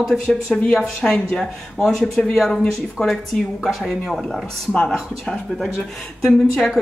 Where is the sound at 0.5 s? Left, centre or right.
Left.